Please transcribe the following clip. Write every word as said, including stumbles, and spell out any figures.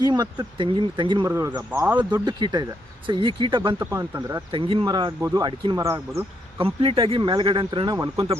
ಮತ್ತು ತೆಂಗಿನ ತೆಂಗಿನ ಮರದೊಳಗೆ ಭಾಳ ದೊಡ್ಡ ಕೀಟ ಇದೆ. ಸೊ ಈ ಕೀಟ ಬಂತಪ್ಪ ಅಂತಂದ್ರೆ ತೆಂಗಿನ ಮರ ಆಗ್ಬೋದು, ಅಡಿಕಿನ ಮರ ಆಗ್ಬೋದು, ಕಂಪ್ಲೀಟಾಗಿ ಮೇಲ್ಗಡೆ ಅಂತ ಒಣ್ಕೊಂತ.